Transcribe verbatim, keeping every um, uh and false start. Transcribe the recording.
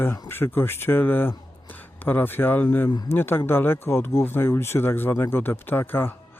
Przy kościele parafialnym, nie tak daleko od głównej ulicy tak zwanego Deptaka.